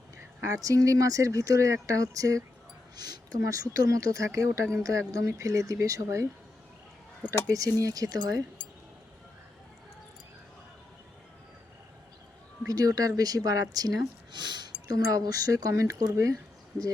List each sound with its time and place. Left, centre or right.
0.4 s speech: right
7.5 s speech: right
12.6 s speech: right